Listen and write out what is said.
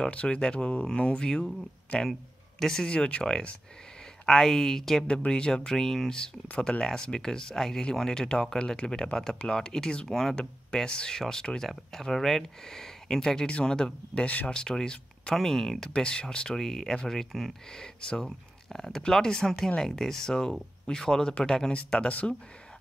Short stories that will move you, then this is your choice. I kept The Bridge of Dreams for the last because I really wanted to talk a little bit about the plot. It is one of the best short stories I've ever read. In fact, it is one of the best short stories, for me, the best short story ever written. So the plot is something like this. So we follow the protagonist Tadasu.